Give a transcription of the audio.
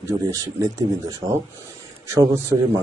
জোটের নেতৃবৃন্দ সহ সর্বস্তরের।